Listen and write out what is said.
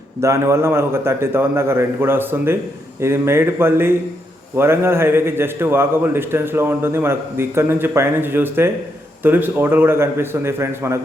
దానివల్ల మనకు ఒక 30,000 దాకా రెంట్ కూడా వస్తుంది. ఇది మేడిపల్లి వరంగల్ హైవేకి జస్ట్ వాకబుల్ డిస్టెన్స్లో ఉంటుంది. మనకు ఇక్కడ నుంచి పైనుంచి చూస్తే తులిప్స్ హోటల్ కూడా కనిపిస్తుంది ఫ్రెండ్స్ మనకు.